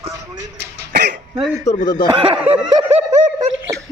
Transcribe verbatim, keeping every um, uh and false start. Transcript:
এই তোর মতো দশ।